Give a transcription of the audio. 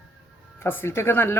ഫസ്റ്റിലത്തൊക്കെ നല്ല.